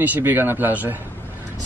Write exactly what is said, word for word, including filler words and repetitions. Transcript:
Się biega na plaży.